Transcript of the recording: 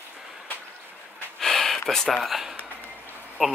Best start.